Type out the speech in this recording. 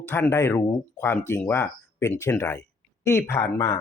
ท่านได้รู้ความจริงว่าเป็นเช่นไร ที่ผ่านมา